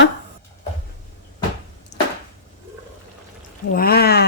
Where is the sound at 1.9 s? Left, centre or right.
Left.